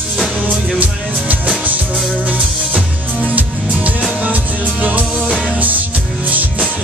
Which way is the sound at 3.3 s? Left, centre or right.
Right.